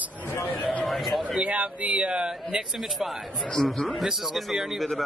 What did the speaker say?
We have the NexImage 5. Mm-hmm. This is going to be our new.